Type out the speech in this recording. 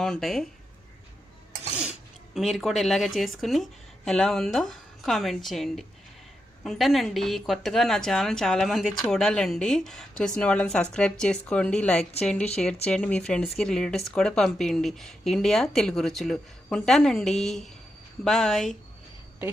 బాగుంటాయి. మీరు కూడా ఇలాగే చేసుకుని ఎలా ఉందో కామెంట్ చేయండి. ఉంటానండి. కొత్తగా నా ఛానల్ చాలామంది చూడాలండి. చూసిన వాళ్ళని సబ్స్క్రైబ్ చేసుకోండి, లైక్ చేయండి, షేర్ చేయండి, మీ ఫ్రెండ్స్కి రిలేటివ్స్ కూడా పంపించండి. ఇండియా తెలుగు రుచులు. ఉంటానండి, బాయ్.